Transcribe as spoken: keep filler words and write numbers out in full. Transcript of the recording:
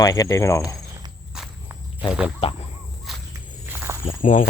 อยเฮ็ดได้พี่น้อง ไทยเดินต่ำ หมกม่วง